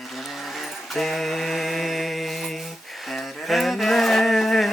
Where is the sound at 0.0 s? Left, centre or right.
Centre.